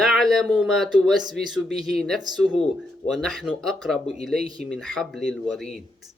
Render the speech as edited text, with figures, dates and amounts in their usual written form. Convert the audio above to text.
Na'lamu ma tuwaswisu bihi nafsuhu wa nahnu aqrabu ilayhi min hablil warid.